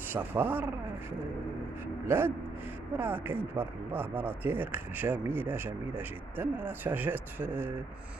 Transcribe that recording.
السفر في البلاد راه كاين تبارك الله مناطق جميلة جميلة جدا. أنا تفاجأت في.